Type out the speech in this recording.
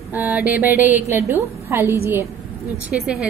Day by day एक लड्डू खा लीजिए अच्छे से।